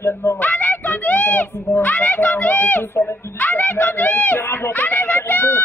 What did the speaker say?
Allez Candice! Allez Candice! Allez Candice! Allez Mathéo!